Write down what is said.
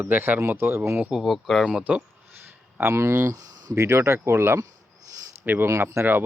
দেখার মতো এবং উপভোগ করার মতো। আমি ভিডিওটা করলাম এবং আপনারা।